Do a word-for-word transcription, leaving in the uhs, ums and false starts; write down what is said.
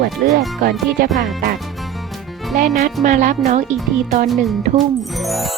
วจเลือดก่อนที่จะผ่าตัด และนัดมารับน้องอีกทีตอนหนึ่งทุ่ม